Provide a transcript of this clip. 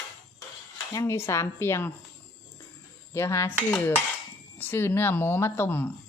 ยังอยู่สามเปียง เดี๋ยวหาซื้อเนื้อหมูมาต้ม